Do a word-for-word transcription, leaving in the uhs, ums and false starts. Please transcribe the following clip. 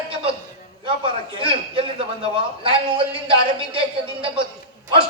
ಬಂತು. ವ್ಯಾಪಾರಕ್ಕೆ? ಹ್ಮ್. ಎಲ್ಲಿಂದ ಬಂದವ? ನಾನು ಅಲ್ಲಿಂದ ಅರಬ್ಬಿ ದೇಶದಿಂದ ಬಂದು. ಅಷ್ಟು.